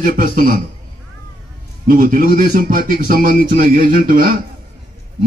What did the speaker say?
చెప్పేస్తున్నాను, నువ్వు తెలుగుదేశం పార్టీకి సంబంధించిన ఏజెంటువా?